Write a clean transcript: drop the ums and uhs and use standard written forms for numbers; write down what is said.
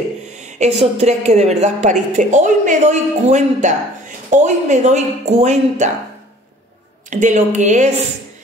Esos tres que de verdad pariste. Hoy me doy cuenta, hoy me doy cuenta de lo que es.